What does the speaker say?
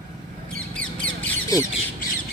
Okay.